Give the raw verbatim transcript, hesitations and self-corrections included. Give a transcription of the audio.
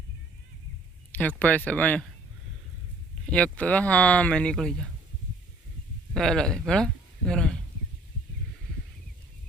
એક ભાઈ સાહેબ અહીંયા, એક તો હા મેં નીકળી જા. ભેળા જરા.